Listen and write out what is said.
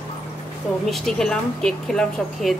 তো মিষ্টি খেলাম, কেক খেলাম, সব খেয়ে।